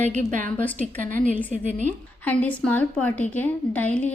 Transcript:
Bamboo ಸ್ಟಿಕ್ಕನ್ನು ನಿಲ್ಲಿಸಿದ್ದೀನಿ. And ಈ small ಪಾಟಿಗೆ daily.